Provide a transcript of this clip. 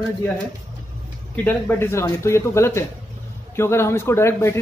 दिया है कि डायरेक्ट बैटरी से लगानी, तो ये तो गलत है, क्यों अगर हम इसको डायरेक्ट बैटरी।